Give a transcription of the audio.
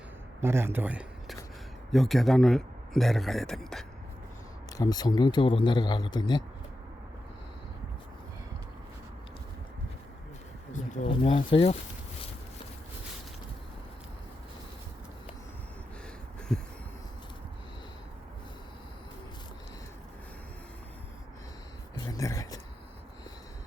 날이 안 좋아요. 요 계단을 내려가야 됩니다. 그럼 송정 쪽으로 내려가거든요. 안녕하세요. 이렇게 내려가야 돼.